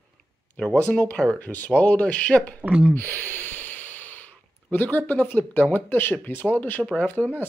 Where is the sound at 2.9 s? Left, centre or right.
Left.